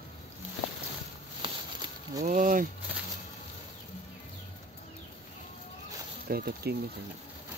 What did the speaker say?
โอ้ย ไก่ตะกิ่งไปไสล่ะ